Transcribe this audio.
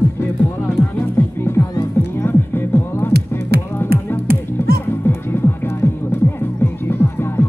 Rebola na minha frente, vem cá novinha, rebola, rebola na minha frente. Vem devagarinho, vem devagarinho.